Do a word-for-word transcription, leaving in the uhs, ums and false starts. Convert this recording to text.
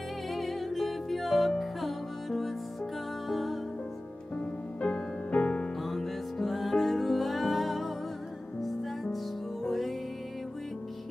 If you're covered with scars on this planet of ours, that's the way we.